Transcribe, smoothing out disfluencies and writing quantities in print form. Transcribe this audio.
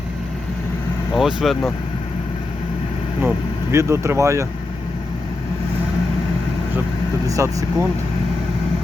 А ось видно, ну, відео триває вже 50 секунд.